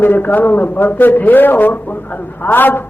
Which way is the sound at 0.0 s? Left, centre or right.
Left.